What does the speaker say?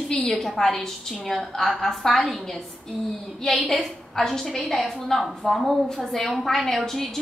Via que a parede tinha as falhinhas. E aí a gente teve a ideia, falou: não, vamos fazer um painel de